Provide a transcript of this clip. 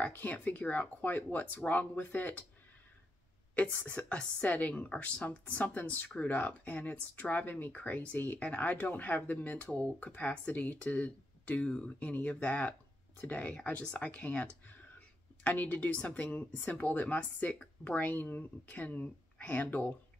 I can't figure out quite what's wrong with it. It's a setting or something screwed up, and it's driving me crazy, and I don't have the mental capacity to do any of that today. I can't. I need to do something simple that my sick brain can handle.